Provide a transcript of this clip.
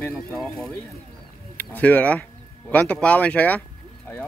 Menos trabajo había. Sí, ¿verdad? ¿Cuánto pagaban allá? Allá.